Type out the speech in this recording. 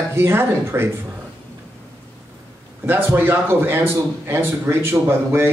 He hadn't prayed for her. And that's why Yaakov answered Rachel by the way.